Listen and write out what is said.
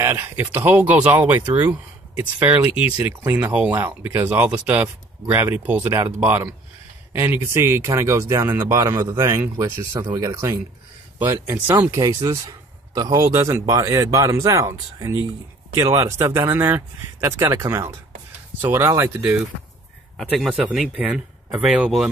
If the hole goes all the way through, it's fairly easy to clean the hole out because all the stuff, gravity pulls it out at the bottom. And you can see it kind of goes down in the bottom of the thing, which is something we got to clean. But in some cases, the hole doesn't, it bottoms out, and you get a lot of stuff down in there. That's got to come out. So what I like to do, I take myself an ink pen, available at